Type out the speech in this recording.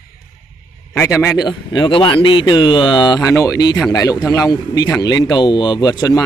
200 m nữa. Nếu các bạn đi từ Hà Nội đi thẳng đại lộ Thăng Long, đi thẳng lên cầu vượt Xuân Mai.